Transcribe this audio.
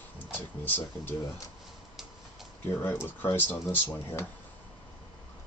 It'll take me a second to get right with Christ on this one here.